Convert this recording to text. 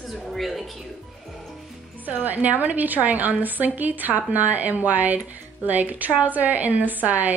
This is really cute. So now I'm going to be trying on the Slinky Topknot and wide leg trouser in the size